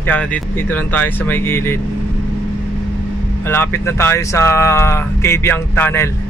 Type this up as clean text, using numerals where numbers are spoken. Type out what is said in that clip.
Kaya dito lang tayo sa may gilid. Malapit na tayo sa Kaybiang Tunnel.